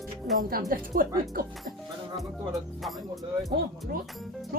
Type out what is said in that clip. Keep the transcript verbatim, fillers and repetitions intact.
ลองทำจากถ้วยก่อน ไม่ต้องทำทั้งตัวเราทำให้หมดเลย โอ้รู้